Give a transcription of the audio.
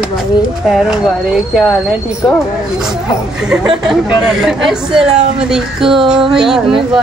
खैर मुबारक, क्या हाल है? ठीक हो? अस्सलाम वालेकुम, ईद मुबारक।